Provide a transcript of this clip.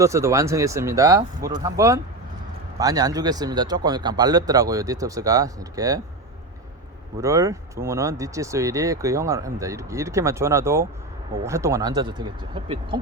니톱스도 완성했습니다. 물을 한번 많이 안 주겠습니다. 조금 약간 말랐더라고요, 니톱스가. 이렇게 물을 주면은 니치 soil이 그 형을 합니다. 이렇게만 줘놔도 뭐 오랫동안 안 젖어도 되겠죠. 햇빛.